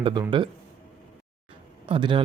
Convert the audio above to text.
അതിനാൽ.